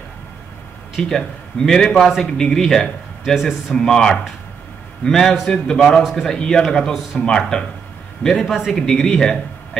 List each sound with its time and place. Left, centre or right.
1.0 s a man's voice: centre
2.2 s speech: centre
3.3 s a man's voice: centre
3.8 s a man's voice: centre